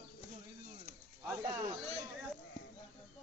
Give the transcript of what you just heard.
ঠিক আছে।